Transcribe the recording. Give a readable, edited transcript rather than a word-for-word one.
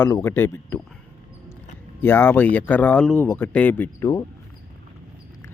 ఒకటే బిట్టు. 50 ఎకరాలు ఒకటే బిట్టు.